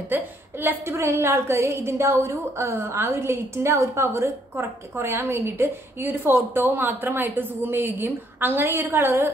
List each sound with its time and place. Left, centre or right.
0.1 s a woman's voice: right